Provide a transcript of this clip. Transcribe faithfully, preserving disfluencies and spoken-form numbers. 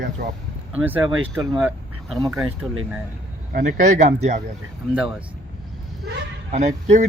છો આપ? અમે સાહેબ આ સ્ટોલમાં રમકડા સ્ટોલ લઈને આવ્યા. અને કઈ ગામથી આવ્યા છો? અમદાવાદ. અને કેવી